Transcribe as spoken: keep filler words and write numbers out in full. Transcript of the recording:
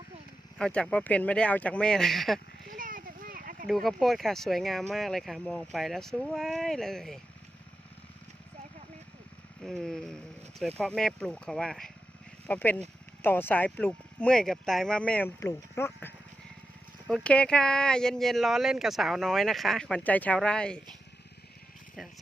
เอาจากป้าเพนไม่ได้เอาจากแม่นะคะ ไม่ได้เอาจากแม่เอาจาก ดูข้าวโพดค่ะ สวยงามมากเลยค่ะ มองไปแล้วสวยเลย สวยเพราะแม่ปลูก อืมสวยเพราะแม่ปลูกเขาว่าป้าเพนต่อสายปลูกเมื่อยกับตายว่าแม่มันปลูกเนาะโอเคค่ะ เย็นๆล้อเล่นกับสาวน้อยนะคะ ขวัญใจชาวไร่